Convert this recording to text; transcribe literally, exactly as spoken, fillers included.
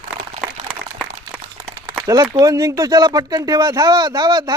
चला, कोण जिंकतो? चला पटकन ठेवा, धावा धावा धावा.